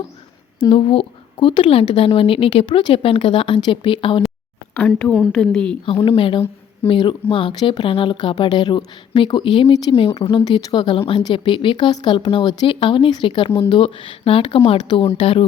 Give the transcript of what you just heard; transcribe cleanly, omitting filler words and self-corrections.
నువ్వు కూతురు లాంటి దానివని నీకెప్పుడూ చెప్పాను కదా అని చెప్పి అవని అంటూ ఉంటుంది. అవును మేడం, మీరు మా అక్షయ్ ప్రాణాలు కాపాడారు, మీకు ఏమిచ్చి మేము రుణం తీర్చుకోగలం అని చెప్పి వికాస్, కల్పన వచ్చి అవని శ్రీకర్ ముందు నాటకం ఆడుతూ ఉంటారు.